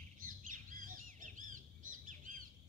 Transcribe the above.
(no speech)